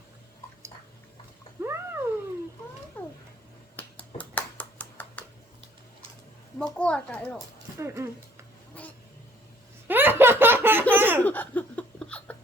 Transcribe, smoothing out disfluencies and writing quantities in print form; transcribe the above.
먹고 와서요. 응.